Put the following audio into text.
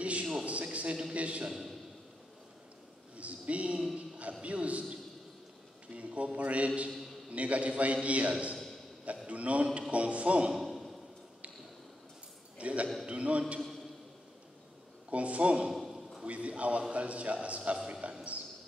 Issue of sex education is being abused to incorporate negative ideas that do not conform with our culture as Africans.